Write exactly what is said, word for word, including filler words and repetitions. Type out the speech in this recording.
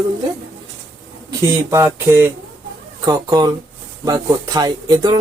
কি বা কে, কখন বা কোথায়, এ ধরনের।